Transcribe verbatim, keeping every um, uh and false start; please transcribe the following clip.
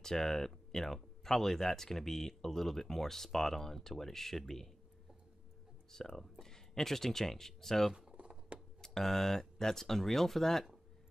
uh, you know, probably that's gonna be a little bit more spot on to what it should be. So, interesting change. So, uh, that's Unreal for that.